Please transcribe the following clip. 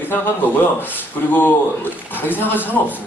생각하는 거고요. 그리고 다르게 생각하지 상관없습니다.